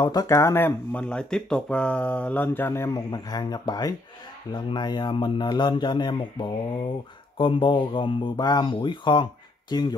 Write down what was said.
Chào tất cả anh em, mình lại tiếp tục lên cho anh em một mặt hàng nhập bãi. Lần này mình lên cho anh em một bộ combo gồm 13 mũi khoan chuyên dụng.